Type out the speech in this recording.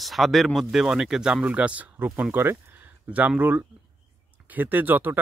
ছাদের মধ্যে অনেকে জামরুল গাছ রোপণ করে। জামরুল খেতে যতটা